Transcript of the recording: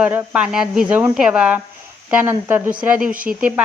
पाण्यात भिजवून ठेवा. त्यानंतर दुसऱ्या दिवशी ते.